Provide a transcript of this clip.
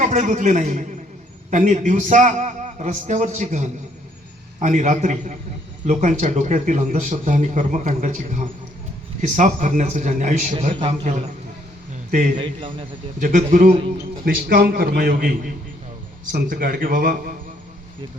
कपडे धुतले नाही. त्यांनी दिवसा रस्त्यावरची घाण आणि रात्री लोकांच्या डोक्यातील अंधश्रद्धा आणि कर्मकांडाची घाण ही साफ करण्याचं ज्यांनी आयुष्यभर काम केलं, ते जगद्गुरु निष्काम कर्मयोगी संत गाडगे बाबा.